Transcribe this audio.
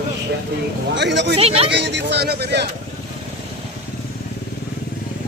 Ay, naku, hindi pwede kayo dito sa ano, Perya.